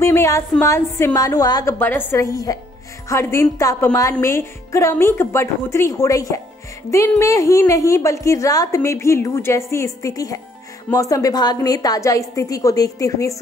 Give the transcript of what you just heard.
में आसमान से मानो आग बरस रही है। हर दिन तापमान में क्रमिक बढ़ोतरी हो रही है। दिन में ही नहीं बल्कि रात में भी लू जैसी स्थिति है। मौसम विभाग ने ताजा स्थिति को देखते हुए।